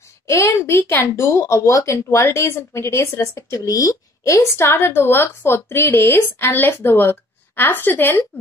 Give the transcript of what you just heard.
A and B can do a work in 12 days and 20 days respectively. A started the work for 3 days and left the work. After then,